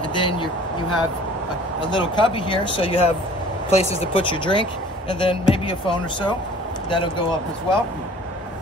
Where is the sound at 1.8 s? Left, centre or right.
Centre.